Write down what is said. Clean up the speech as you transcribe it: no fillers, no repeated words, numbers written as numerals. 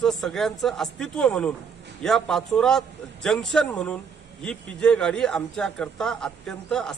सगळ्यांचं अस्तित्व म्हणून या पाचोरा जंक्शन म्हणून ही पीजे गाडी आमच्याकरता अत्यंत.